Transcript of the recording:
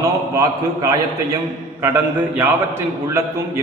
மனோ வாக்கு காயத்தையும் கடந்து யாவற்றின் உள்ளத்தும்.